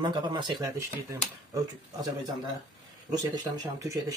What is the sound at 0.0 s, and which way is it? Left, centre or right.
A man's voice, centre.